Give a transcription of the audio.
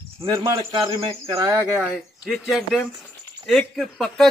निर्माण कार्य में कराया गया है। ये चेक डैम एक पक्का।